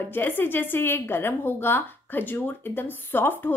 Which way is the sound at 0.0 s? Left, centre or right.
Left.